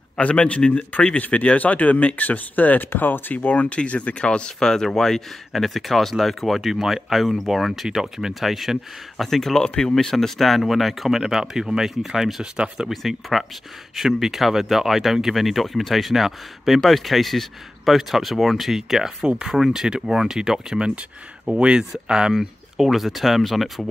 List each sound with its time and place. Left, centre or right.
0.2 s a man's voice: left
10.1 s speech: centre
12.8 s speech: centre